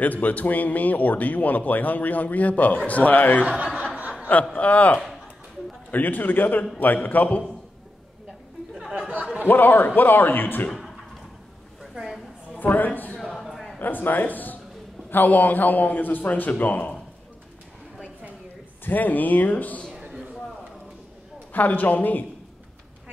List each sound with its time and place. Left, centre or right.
0.0 s a man's voice: left
3.9 s chuckle: right
4.6 s a man's voice: left
8.9 s a sound: right
9.4 s a man's voice: left
10.7 s a sound: centre
12.5 s a man's voice: left
13.3 s a sound: centre
13.7 s a man's voice: left
18.9 s a man's voice: left
19.9 s a sound: centre
21.5 s a man's voice: left